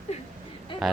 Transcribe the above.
ไป